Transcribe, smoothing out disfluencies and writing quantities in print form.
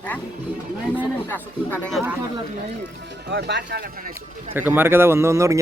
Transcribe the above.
ചെക്കന്മാരൊക്കെ അതാ വന്ന് വന്ന് തുടങ്ങി.